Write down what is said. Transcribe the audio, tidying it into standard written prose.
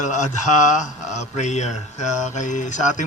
Adha prayer. Kay sa ating